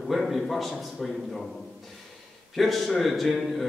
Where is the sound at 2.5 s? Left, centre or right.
Centre.